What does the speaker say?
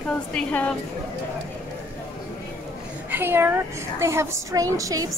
Because they have hair, they have strange shapes.